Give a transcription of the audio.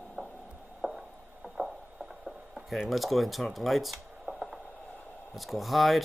Okay, let's go ahead and turn off the lights. Let's go hide.